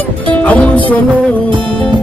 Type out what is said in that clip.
Amul solo.